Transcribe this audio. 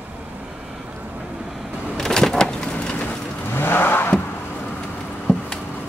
(no speech)